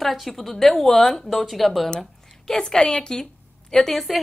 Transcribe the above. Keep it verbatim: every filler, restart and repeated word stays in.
Contratipo do The One Dolce Gabbana, que é esse carinha aqui. Eu tenho certeza.